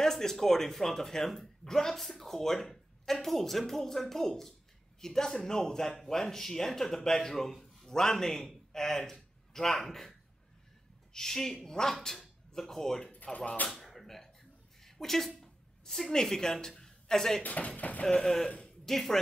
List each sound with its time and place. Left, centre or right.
0.0 s a man's voice: centre
11.1 s speech: centre
13.1 s a sound: left
13.7 s speech: centre
14.8 s a sound: centre
17.4 s speech: left
18.0 s speech: centre